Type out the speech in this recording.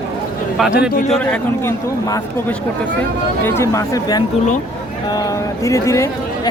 বাজারের ভিতর এখন কিন্তু মাছ প্রবেশ করতেছে। এই যে মাছের ব্যাংকগুলো ধীরে ধীরে।